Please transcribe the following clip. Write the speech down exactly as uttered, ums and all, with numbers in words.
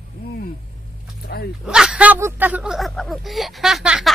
Hmm. Terakhir. Wah, putar.